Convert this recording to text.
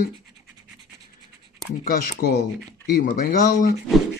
Um cachecol e uma bengala.